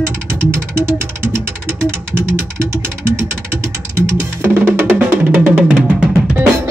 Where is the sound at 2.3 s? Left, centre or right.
Right.